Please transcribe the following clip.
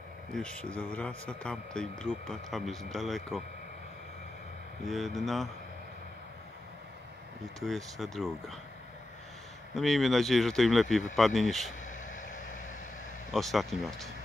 Jeszcze zawraca tamtej grupa, tam jest daleko jedna i tu jest ta druga. No miejmy nadzieję, że to im lepiej wypadnie niż ostatni lot.